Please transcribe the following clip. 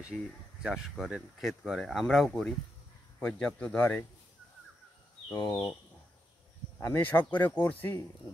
বেশি চাষ করেন, ক্ষেত করে, আমরাও করি, পর্যাপ্ত ধরে। তো আমি শখ করে করছি।